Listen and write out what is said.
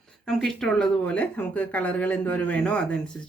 നമുക്കിഷ്ടമുള്ളതുപോലെ നമുക്ക് കളറുകൾ എന്തോരം വേണോ അതനുസരിച്ച്.